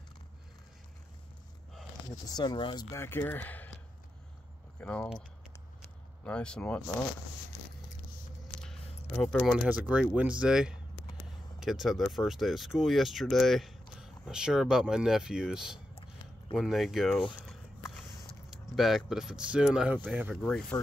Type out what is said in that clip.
Get the sunrise back here, looking all nice and whatnot. I hope everyone has a great Wednesday. Kids had their first day of school yesterday. Not sure about my nephews when they go back, but if it's soon, I hope they have a great first